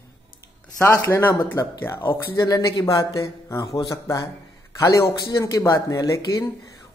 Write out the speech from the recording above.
सांस लेना मतलब क्या? ऑक्सीजन लेने की बात है, हाँ हो सकता है, खाली ऑक्सीजन की बात नहीं है, लेकिन।